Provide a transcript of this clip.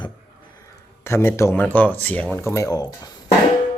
ถ้าไม่ตรงมันก็เสียงมันก็ไม่ออก